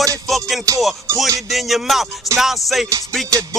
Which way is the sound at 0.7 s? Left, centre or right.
Right.